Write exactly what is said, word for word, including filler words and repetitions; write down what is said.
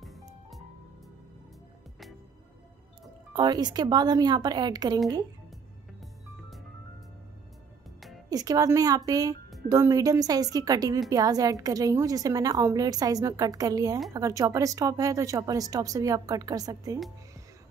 और इसके बाद हम यहाँ पर ऐड करेंगे, इसके बाद मैं यहाँ पे दो मीडियम साइज़ की कटी हुई प्याज ऐड कर रही हूँ, जिसे मैंने ऑमलेट साइज़ में कट कर लिया है। अगर चॉपर स्टॉप है तो चॉपर स्टॉप से भी आप कट कर सकते हैं।